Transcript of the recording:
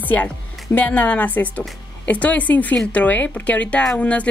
Vean nada más esto. Esto es sin filtro, ¿eh? Porque ahorita a unas